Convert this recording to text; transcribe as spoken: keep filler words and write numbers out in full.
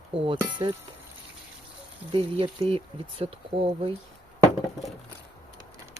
Оцет дев'ятивідсотковий.